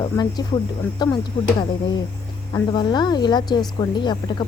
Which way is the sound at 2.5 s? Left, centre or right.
Centre.